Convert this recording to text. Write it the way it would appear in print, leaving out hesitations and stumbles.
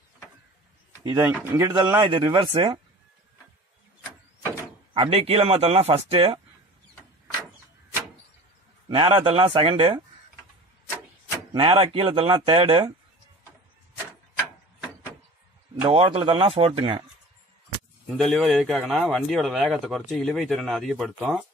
இதை இங்கிட்டு தள்ளனா இது ரிவர்ஸு, அப்படியே கீழே தள்ளனா ஃபர்ஸ்ட்டு, நேராக தள்ளனா செகண்டு, நேராக கீழே தள்ளனா தேர்டு, இந்த ஓரத்தில் தள்ளனா ஃபோர்த்துங்க. இந்த லிவர் எதுக்காகனா வண்டியோட வேகத்தை குறைச்சி இழுவை திறனை அதிகப்படுத்தும்.